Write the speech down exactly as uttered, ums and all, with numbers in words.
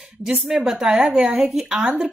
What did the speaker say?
जिसमें बताया गया है कि आंध्र।